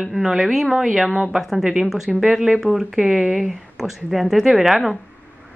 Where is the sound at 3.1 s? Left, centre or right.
Right.